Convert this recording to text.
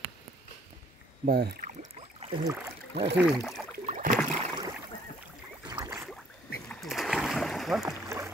Bye.